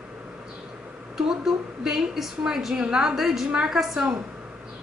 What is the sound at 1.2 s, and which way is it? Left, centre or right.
A woman's voice, centre.